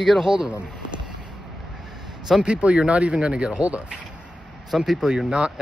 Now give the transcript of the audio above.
You get a hold of them. Some people you're not even going to get a hold of. Some people you're not